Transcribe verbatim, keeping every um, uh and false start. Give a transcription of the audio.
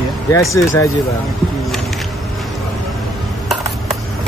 Biasa saja bang. Okey.